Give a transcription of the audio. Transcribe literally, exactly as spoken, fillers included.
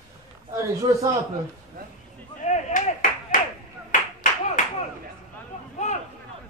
Allez, jouez simple.